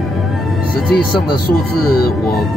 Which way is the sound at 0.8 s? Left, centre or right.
Left.